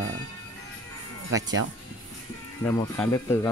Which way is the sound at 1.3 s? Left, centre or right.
Right.